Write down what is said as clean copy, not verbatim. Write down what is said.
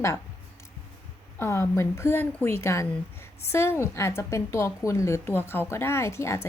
แบบ เหมือนเพื่อนคุยกัน ซึ่งอาจจะเป็นตัวคุณหรือตัวเขาก็ได้ที่อาจจะ